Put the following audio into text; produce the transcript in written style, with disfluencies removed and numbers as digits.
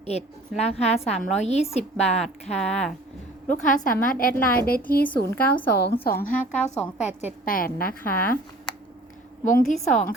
11 ราคา 320 บาทค่ะ ลูกค้าสามารถ add ไลน์ได้ที่ 0922592878 นะคะ วงที่ 2